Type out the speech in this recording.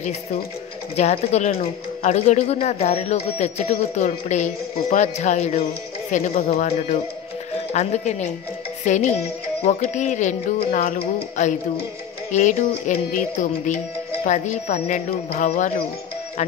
సంచరిస్తూ జాతకులను అడుగడుగునా దారిలోకి తెచ్చుటకు తోడ్పడే ఉపాధ్యాయుడు శని భగవానుడు. అందుకనే శని 1, 2, 4, 5, 7, 8, 9, 10, 12 భావాలు.